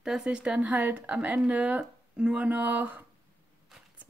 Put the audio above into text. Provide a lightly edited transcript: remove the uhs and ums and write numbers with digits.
Dass ich dann halt am Ende nur noch